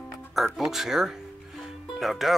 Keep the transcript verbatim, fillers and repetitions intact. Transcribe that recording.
Art books here. Now down.